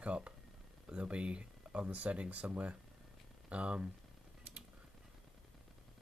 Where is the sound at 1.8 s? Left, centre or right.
Right.